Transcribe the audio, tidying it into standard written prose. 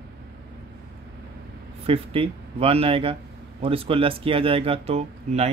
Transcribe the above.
51 आएगा और इसको लेस किया जाएगा तो 9।